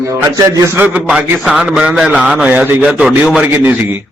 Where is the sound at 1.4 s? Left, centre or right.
Centre; by 4.0 s right.